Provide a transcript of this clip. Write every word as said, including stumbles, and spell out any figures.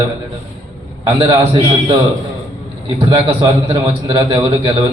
అందరి ఆశీస్సులతో ఇప్పుడు దాకా స్వాతంత్రం వచ్చిన తర్వాత ఎవరు గెలవని.